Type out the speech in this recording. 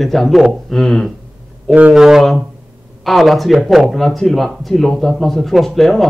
Nintendo. Och alla tre parterna tillåter att man ska crossplaya.